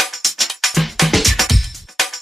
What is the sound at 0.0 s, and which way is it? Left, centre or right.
Music, centre.